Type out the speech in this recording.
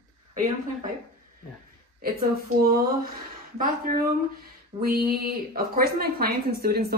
Are you on plan 5? Yeah. It's a full bathroom. We, of course, my clients and students don't.